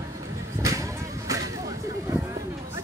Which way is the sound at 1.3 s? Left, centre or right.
Right.